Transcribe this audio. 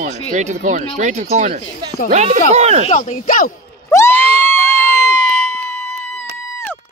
Straight to the corner. Straight to the corner. Go, Run to the corner. Go, Lee, go.